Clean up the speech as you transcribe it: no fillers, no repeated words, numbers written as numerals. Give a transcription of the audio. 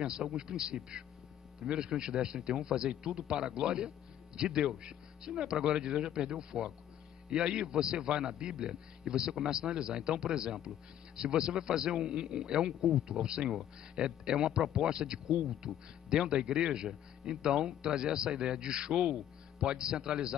Pensar alguns princípios. 1 Coríntios 10, 31, fazei tudo para a glória de Deus. Se não é para a glória de Deus, já perdeu o foco. E aí você vai na Bíblia e você começa a analisar. Então, por exemplo, se você vai fazer um culto ao Senhor, é uma proposta de culto dentro da igreja, então trazer essa ideia de show pode centralizar.